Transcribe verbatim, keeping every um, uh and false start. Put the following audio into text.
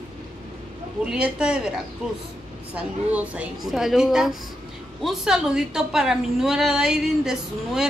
Julieta de Veracruz. Saludos ahí, Julietita. Saludos. Un saludito para mi nuera Dairin de su nuera.